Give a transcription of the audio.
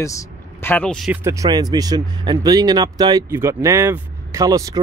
Paddle shifter transmission, and being an update, you've got nav, color screen.